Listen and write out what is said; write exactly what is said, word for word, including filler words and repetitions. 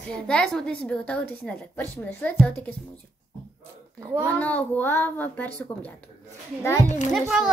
Зараз ми будемо собі готувати сніданок. Перше ми знайшли це отаке смузі. Воно гуава, персиком, м'яту. Далі ми знайшли.